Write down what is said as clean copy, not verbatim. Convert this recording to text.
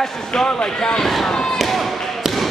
Has to start like Callison.